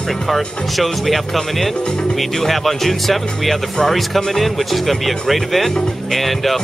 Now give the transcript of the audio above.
Different car shows we have coming in. We do have on June 7th, we have the Ferraris coming in, which is going to be a great event. And